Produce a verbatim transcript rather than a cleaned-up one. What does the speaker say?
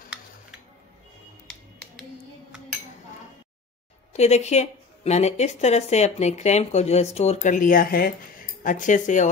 तो ये देखिए, मैंने इस तरह से अपने क्रीम को जो है स्टोर कर लिया है अच्छे से।